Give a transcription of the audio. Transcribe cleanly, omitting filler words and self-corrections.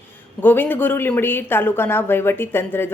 ગોવિંદ ગુરુ લીમડી તાલુકાના વહીવટી તંત્ર.